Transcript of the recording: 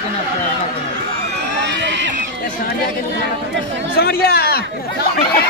साड़िया।